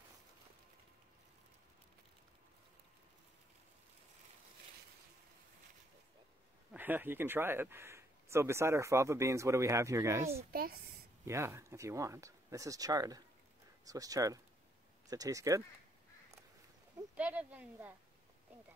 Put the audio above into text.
You can try it. So beside our fava beans, what do we have here, guys? Can I eat this? Yeah, if you want. This is chard. Swiss chard. Does it taste good? It's better than the thing that